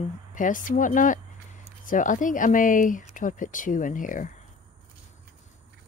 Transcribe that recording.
Pests and whatnot. So I think I may try to put two in here.